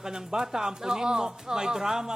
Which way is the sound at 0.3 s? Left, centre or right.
Centre.